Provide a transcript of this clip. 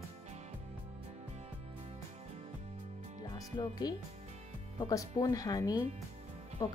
గ్లాస్లోకి ఒక spoon honey, ఒక